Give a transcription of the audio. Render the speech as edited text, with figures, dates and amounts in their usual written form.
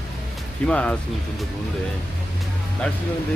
비만 안 왔으면 좀 더 좋은데 날씨가 근데.